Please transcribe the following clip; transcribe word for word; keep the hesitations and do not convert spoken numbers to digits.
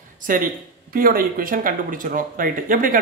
சரி, பியோட equation கண்டுபிடிச்சிடுறோம். Right, எப்படி?